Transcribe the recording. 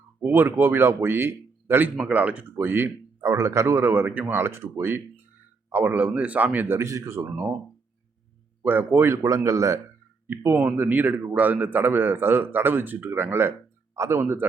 ஒவ்வொரு கோவிலாக போய் தலித் மக்களை அழைச்சிட்டு போய் அவர்களை கருவறை வரைக்கும் அழைச்சிட்டு போய் அவர்களை வந்து சாமியை தரிசிக்க சொல்லணும். கோயில் குளங்களில் இப்போவும் வந்து நீர் எடுக்கக்கூடாதுன்னு தடை விதிச்சுட்டு இருக்கிறாங்களே, அதை வந்து.